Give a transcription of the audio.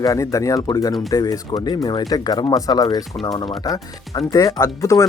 కానీ ధనియాల పొడి కానీ ఉంటే వేసుకోండి. మేమైతే గరం మసాలా వేసుకున్నాం అన్నమాట. అంతే, అద్భుతమైన.